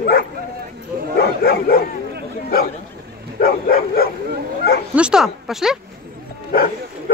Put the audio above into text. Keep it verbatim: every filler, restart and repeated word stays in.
Ну что, пошли?